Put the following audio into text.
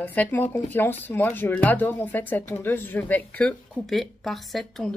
Faites-moi confiance, moi je l'adore en fait cette tondeuse, je vais que couper par cette tondeuse.